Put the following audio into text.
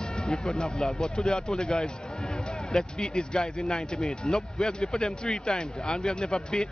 We couldn't have lost. But today I told the guys, let's beat these guys in 90 minutes. No, we put them three times and we have never beat.